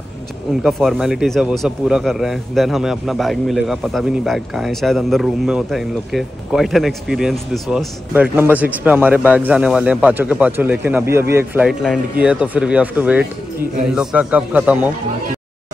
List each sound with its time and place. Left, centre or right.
0.7 s speech: centre